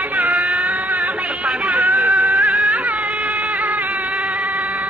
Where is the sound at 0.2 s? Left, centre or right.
Right.